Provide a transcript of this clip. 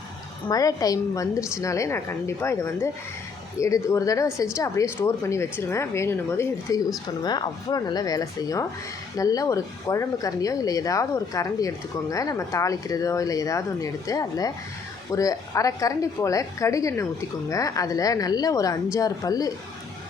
மழை டைம் வந்துருச்சுனாலே நான் கண்டிப்பாக இதை வந்து எடுத்து ஒரு தடவை செஞ்சுட்டு அப்படியே ஸ்டோர் பண்ணி வச்சுருவேன். வேணுன்னும் போது எடுத்து யூஸ் பண்ணுவேன். அவ்வளோ நல்லா வேலை செய்யும். நல்லா ஒரு குழம்பு கரண்டியோ இல்லை ஏதாவது ஒரு கரண்டி எடுத்துக்கோங்க. நம்ம தாளிக்கிறதோ இல்லை ஏதாவது ஒன்று எடுத்து அதில் ஒரு அரை கரண்டி போல் கடுகெண்ணெய் ஊற்றிக்கோங்க. அதில் நல்ல ஒரு 5-6 பல்.